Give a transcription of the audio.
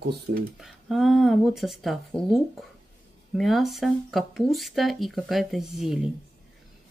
Вкусный. А, вот состав. Лук, мясо, капуста и какая-то зелень.